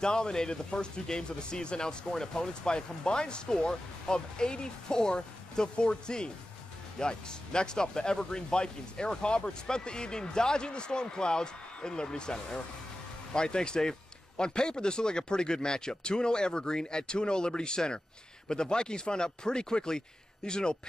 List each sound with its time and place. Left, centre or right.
0.0 s speech: left